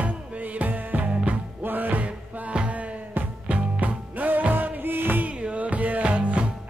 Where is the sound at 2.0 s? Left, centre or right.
Right.